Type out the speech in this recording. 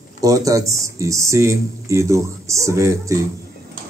Otac i Sin i Duh Sveti.